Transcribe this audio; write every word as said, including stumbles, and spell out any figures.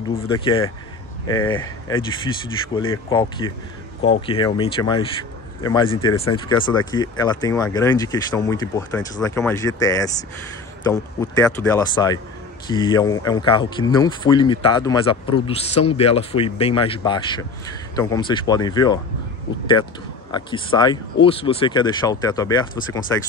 Dúvida que é, é, é difícil de escolher qual que, qual que realmente é mais, é mais interessante, porque essa daqui ela tem uma grande questão muito importante. Essa daqui é uma G T S, então o teto dela sai, que é um, é um carro que não foi limitado, mas a produção dela foi bem mais baixa. Então, como vocês podem ver, ó, o teto aqui sai, ou se você quer deixar o teto aberto, você consegue